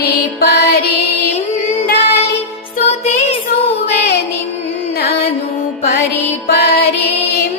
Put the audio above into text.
ಪರಿಯಿಂದಲಿ ಸ್ತುತಿಸುವೆ ನಿನ್ನನು, ಪರಿ ಪರಿ.